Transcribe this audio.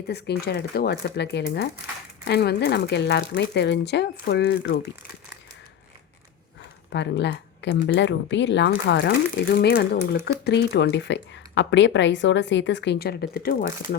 Screenshot எடுத்து வாட்ஸ்அப்பில் கேளுங்க. அண்ட் வந்து நமக்கு எல்லாருக்குமே தெரிஞ்ச ஃபுல் ரூபி பாருங்களேன், கெம்பில் ரூபி லாங் ஹாரம். இதுவுமே வந்து உங்களுக்கு 325. அப்படியே ப்ரைஸோடு சேர்த்து ஸ்க்ரீன்ஷாட் எடுத்துகிட்டு வாட்ஸ்அப்.